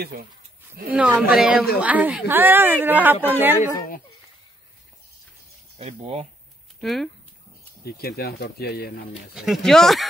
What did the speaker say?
No, hombre, a ver, ¿dónde te lo vas a poner? Ey, vos. ¿Y quién tiene las tortillas ahí en la mesa? Yo.